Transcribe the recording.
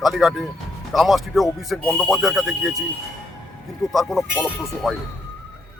কালীঘাটে, কামা স্ট্রিটে অভিষেক বন্দ্যোপাধ্যায়ের কাছে গিয়েছি, কিন্তু তার কোনো ফলপ্রসূ হয়নি।